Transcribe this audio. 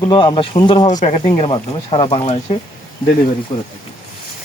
আমরা সুন্দরভাবে প্যাকেটিং এর মাধ্যমে সারা বাংলাদেশে ডেলিভারি করে থাকি।